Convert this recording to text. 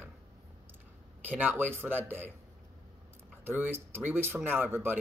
Cannot wait for that day. 3 weeks from now, everybody.